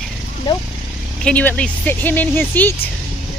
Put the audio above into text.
Nope. Can you at least sit him in his seat?